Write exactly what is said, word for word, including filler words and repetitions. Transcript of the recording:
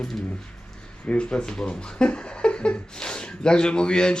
Mnie już plecy bolą. Także mówiłem.